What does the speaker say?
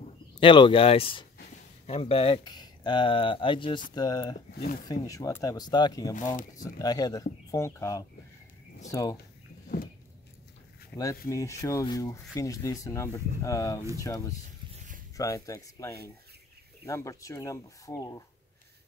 Hello guys, I'm back. I just didn't finish what I was talking about. So I had a phone call. So let me show you, finish this number which I was trying to explain. Number 2, number 4.